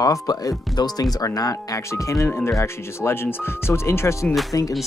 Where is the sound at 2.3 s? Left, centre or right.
Left.